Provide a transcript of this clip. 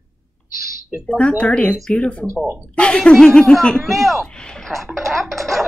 It's not dirty, it's beautiful. Talk. Milk. Clap, clap.